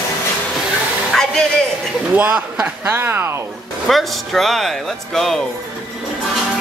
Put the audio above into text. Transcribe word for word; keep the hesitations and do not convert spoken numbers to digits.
I did it! Wow! First try, let's go.